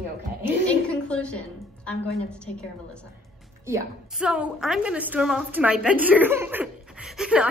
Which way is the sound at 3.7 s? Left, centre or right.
Centre.